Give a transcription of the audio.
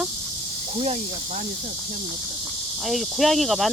고양이가 많아서 뱀은 없다고. 아, 여기 고양이가 많.